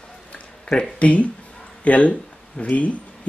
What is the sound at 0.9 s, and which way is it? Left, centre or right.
Speech, left.